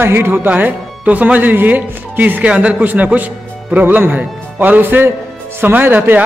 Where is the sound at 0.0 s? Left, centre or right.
Right.